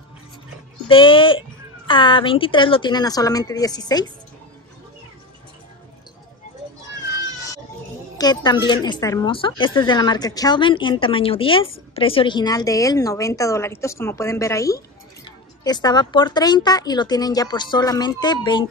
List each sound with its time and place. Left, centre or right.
0.8 s a child's voice: centre
8.2 s a woman's voice: centre